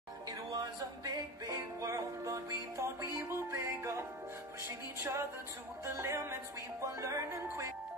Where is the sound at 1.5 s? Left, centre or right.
Right.